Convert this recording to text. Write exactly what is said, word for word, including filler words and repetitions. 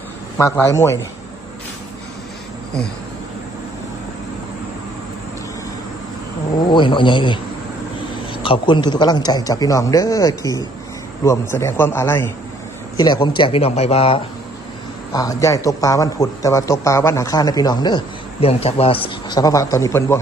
มากหลายมวยนี่ เออ โอ้ยเนาะใหญ่เอ้ย ขอบคุณทุกๆกำลังใจจากพี่น้องเด้อที่ ร่วมแสดงความอาลัย ที่แรกผมแจ้งพี่น้องไปว่า อ่าย้ายตกปลาวันพุธแต่ว่าตกปลาวันอังคารนะพี่น้องเด้อเนื่องจากว่าสภาวะตอนนี้เพิ่นบ่